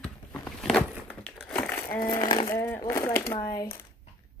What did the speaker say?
And then it looks like my